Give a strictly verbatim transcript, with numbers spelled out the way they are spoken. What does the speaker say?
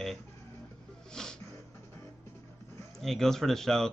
He goes for the Shadow.